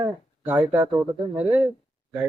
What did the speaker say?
গাড়িটা টোটোতে মেরে। গাড়ি।